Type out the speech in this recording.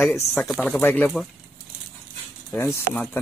తలక పైకి లేపు ఫ్రెండ్స్. మొత్తం.